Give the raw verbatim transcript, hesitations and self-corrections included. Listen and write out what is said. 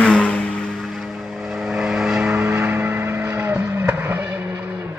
(no speech)